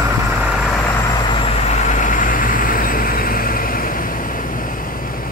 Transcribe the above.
(no speech)